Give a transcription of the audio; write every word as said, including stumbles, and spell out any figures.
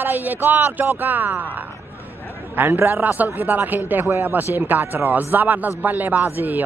रही, एक और चौका। एंड्रे रसल की तरह खेलते हुए वसीम काचरो, जबरदस्त बल्लेबाजी।